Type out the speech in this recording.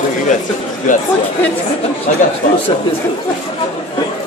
Che cazzo, disgraziato. Ma che ha fatto?